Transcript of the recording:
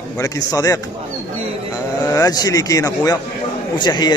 ولكن الصديق هادشي اللي كاين أخويا، وتحية.